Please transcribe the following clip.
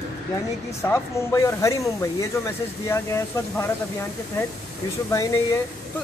यानी कि साफ मुंबई और हरी मुंबई, ये जो मैसेज दिया गया है स्वच्छ भारत अभियान के तहत यूसुफ भाई ने ये तो।